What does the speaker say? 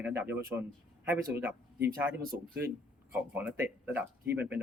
ระดับเยาวชน ให้ไปสู่ระดับทีมชาติที่มันสูงขึ้นของนักเตะระดับที่มันเป็น